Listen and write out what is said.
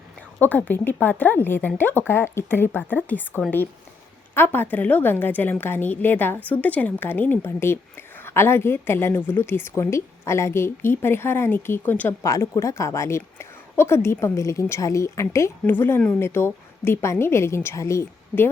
ఒక వెండి పాత్ర లేదంటే ఒక ఇత్తడి పాత్ర తీసుకోండి. ఆ పాత్రలో గంగాజలం కానీ లేదా శుద్ధ జలం కానీ నింపండి. అలాగే తెల్ల నువ్వులు తీసుకోండి. అలాగే ఈ పరిహారానికి కొంచెం పాలు కూడా కావాలి. ఒక దీపం వెలిగించాలి. అంటే నువ్వుల నూనెతో దీపాన్ని వెలిగించాలి.